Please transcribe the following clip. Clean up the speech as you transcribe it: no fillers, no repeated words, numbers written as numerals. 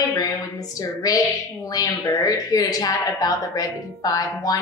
Room with Mr. Rick Lambert, here to chat about the Red 55.